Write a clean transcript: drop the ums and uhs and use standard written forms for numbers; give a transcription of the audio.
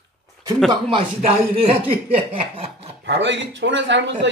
등박고 맛이다 이래야지. 바로 이게 촌에 살면서.